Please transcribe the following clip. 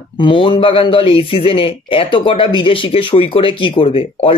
মোহনবাগান দল এই সিজনে এত কটা বিদেশিকে সই করে কি করবে?